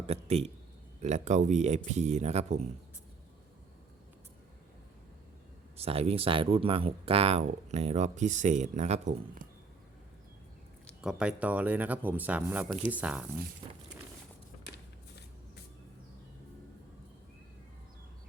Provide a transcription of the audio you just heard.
กติ และก็ VIP นะครับผม สายวิ่งสายรูดมา 69 ในรอบพิเศษนะครับผม ก็ไปต่อเลยนะครับผมสำหรับวันที่ 3